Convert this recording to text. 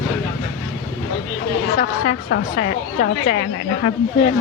ซอกแซกสอแสจอแจหน่อยนะคะเพื่อนๆ